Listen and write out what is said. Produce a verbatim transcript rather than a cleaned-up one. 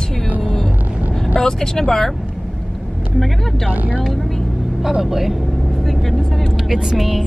To Earl's Kitchen and Bar. Am I gonna have dog hair all over me? Probably. Thank goodness I didn't wear It's me.